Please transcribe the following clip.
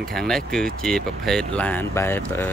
ខាងនេះគឺជាប្រភេទឡានបែប។